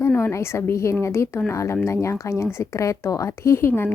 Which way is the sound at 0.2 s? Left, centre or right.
Left.